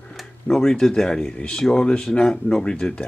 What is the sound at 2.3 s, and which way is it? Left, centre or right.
Speech, centre.